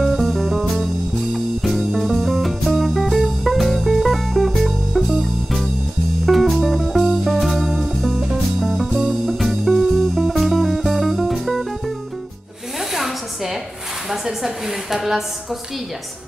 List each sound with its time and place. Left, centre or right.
0.0 s music: centre
12.9 s a sound: centre
14.1 s a woman's voice: centre